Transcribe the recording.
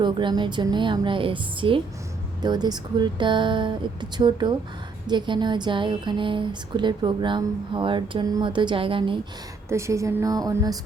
প্রোগ্রামের জন্যই আমরা এসছি। তো ওদের স্কুলটা একটু ছোট, যেখানে ও যায় ওখানে স্কুলের প্রোগ্রাম হওয়ার জন্য মতো জায়গা নেই, তো সেই জন্য অন্য।